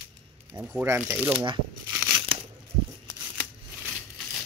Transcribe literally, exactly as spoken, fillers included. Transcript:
Em khui ra em chỉ luôn nha.